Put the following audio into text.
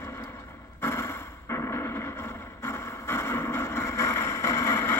(no speech)